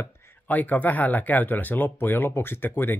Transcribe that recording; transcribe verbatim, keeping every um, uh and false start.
Aika vähällä käytöllä se loppujen lopuksi sitten kuitenkin.